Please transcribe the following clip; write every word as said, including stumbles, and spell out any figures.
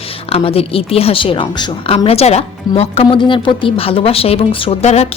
আমাদের ইতিহাসের অংশ। আমরা যারা মক্কা মদিনার প্রতি ভালোবাসা এবং শ্রদ্ধা রাখি।